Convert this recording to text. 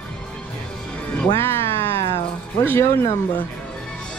Wow. What's your number?